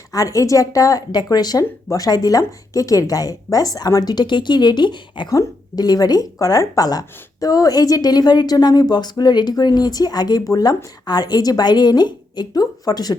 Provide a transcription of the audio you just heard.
আর এই যে একটা ডেকোরেশন বসায় দিলাম কেকের গায়ে। ব্যাস, আমার দুইটা কেকই রেডি, এখন ডেলিভারি করার পালা। তো এই যে ডেলিভারির জন্য আমি বক্সগুলো রেডি করে নিয়েছি, আগেই বললাম। আর এই যে বাইরে এনে একটু ফটোশ্যুট।